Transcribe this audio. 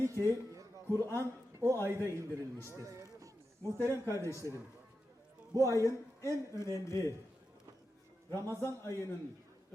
Ki Kur'an o ayda indirilmiştir. Muhterem kardeşlerim, bu ayın en önemli Ramazan ayının